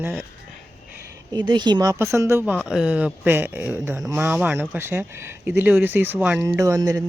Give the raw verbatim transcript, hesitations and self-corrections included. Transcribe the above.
ഇത് ഹിമാപസന്ത് ഇതാണ്, മാവാണ്. പക്ഷേ ഇതിലൊരു സൈസ് വണ്ട് വന്നിരുന്ന്.